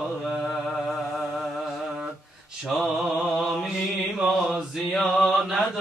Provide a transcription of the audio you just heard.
شامی ما زیان.